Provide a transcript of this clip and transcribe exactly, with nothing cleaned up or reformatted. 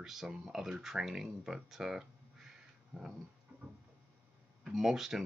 Some other training, but uh, um, most